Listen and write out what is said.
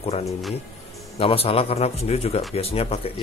Ukuran ini nggak masalah karena aku sendiri juga biasanya pakai.